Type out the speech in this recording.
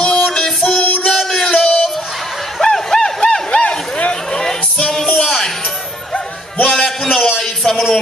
The food weh mi love. Some bwoy gwaan like unu nuh waan eat from unu own